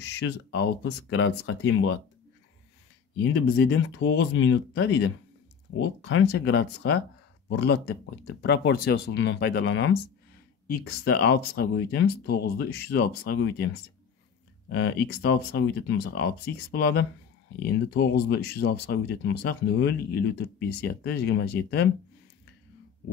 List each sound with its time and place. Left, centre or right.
0.2 s speech: left
3.5 s speech: left
14.7 s speech: left